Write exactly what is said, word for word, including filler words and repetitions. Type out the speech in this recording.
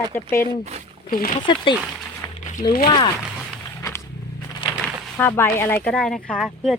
จะเป็นถุงพลาสติก หรือว่า ผ้าใบอะไรก็ได้นะคะ เพื่อ